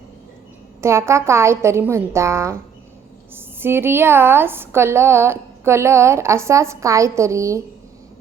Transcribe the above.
त्याका काय तरी म्हणता, सिरियस कलर असाच काय तरी.